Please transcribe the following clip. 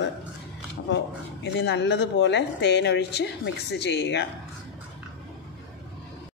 അപ്പോൾ ഇത് നല്ലതുപോലെ തേനൊഴിച്ച് മിക്സ് ചെയ്യുക.